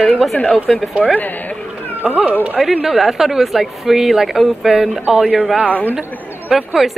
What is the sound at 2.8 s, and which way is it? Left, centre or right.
Speech, centre.